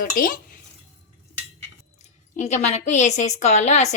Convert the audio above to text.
ఇంకా మనకు ఏ సైజ్ కావాలో ఆ.